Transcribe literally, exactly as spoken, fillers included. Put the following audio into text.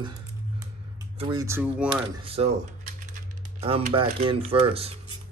Three, two, one. So I'm back in first.